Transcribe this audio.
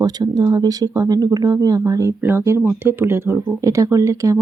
পছন্দ হবে সেই কমেন্টগুলো আমি আমার এই ব্লগের মধ্যে তুলে ধরবো। এটা করলে কেমন।